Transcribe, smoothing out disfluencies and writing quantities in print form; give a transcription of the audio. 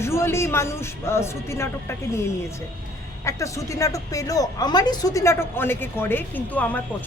Usually মানুষ শ্রুতি নাটকটাকে নিয়ে নিয়েছে। একটা শ্রুতি নাটক পেলো, আমারই শ্রুতি নাটক অনেকে করে, কিন্তু আমার পছন্দ।